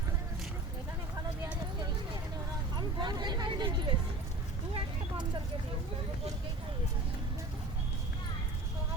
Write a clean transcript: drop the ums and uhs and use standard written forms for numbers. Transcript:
এখানে ভালো দেওয়া যাচ্ছে। আমি গরুকে খাইয়ে দিয়েছি বেশি, দু একটা বান্দরকে দিয়েছি, গরুকেই খাইয়ে দিয়েছি।